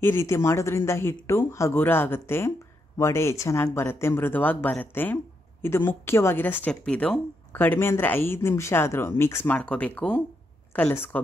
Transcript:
ಈ ರೀತಿ ಮಾಡೋದ್ರಿಂದ ಹಿಟ್ಟು ಹಗುರ ಆಗುತ್ತೆ, ವಡೆ ಚೆನ್ನಾಗಿ ಬರುತ್ತೆ, ಮೃದುವಾಗಿ ಬರುತ್ತೆ. ಇದು ಮುಖ್ಯವಾಗಿರೋ ಸ್ಟೆಪ್. ಇದು ಕಡಿಮೆ ಅಂದರೆ 5 ನಿಮಿಷ ಆದರೂ ಮಿಕ್ಸ್ ಮಾಡ್ಕೋಬೇಕು, ಕಲಿಸ್ಕೋಬೇಕು.